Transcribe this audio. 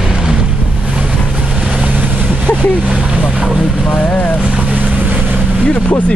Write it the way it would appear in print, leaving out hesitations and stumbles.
I'm making my ass. You the pussy.